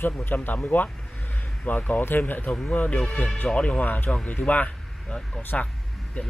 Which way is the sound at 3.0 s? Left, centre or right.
Centre.